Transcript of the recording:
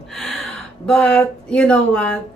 But you know what?